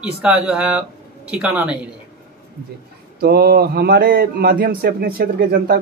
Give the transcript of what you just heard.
इसका जो है ठिकाना नहीं रहेगा। जी, तो हमारे माध्यम से अपने क्षेत्र के जनता।